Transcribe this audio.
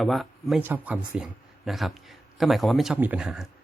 ว่าไม่ชอบความเสี่ยงนะครับ ก็หมายความว่าไม่ชอบมีปัญหา